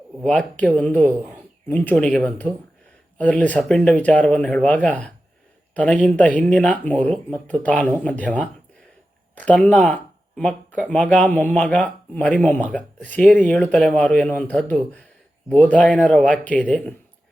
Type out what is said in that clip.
ವಾಕ್ಯವೊಂದು ಮುಂಚೂಣಿಗೆ ಬಂತು. ಅದರಲ್ಲಿ ಸಪಿಂಡ ವಿಚಾರವನ್ನು ಹೇಳುವಾಗ ತನಗಿಂತ ಹಿಂದಿನ ಮೂರು ಮತ್ತು ತಾನು ಮಧ್ಯಮ, ತನ್ನ ಮಗ ಮೊಮ್ಮಗ ಮರಿಮೊಮ್ಮಗ ಸೇರಿ 7 ತಲೆಮಾರು ಎನ್ನುವಂಥದ್ದು ಬೋಧಾಯನರ ವಾಕ್ಯ ಇದೆ.